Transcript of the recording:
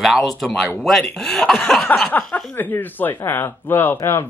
Vows to my wedding. And then you're just like, well, I'm